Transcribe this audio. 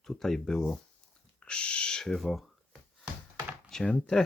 Tutaj było krzywo cięte.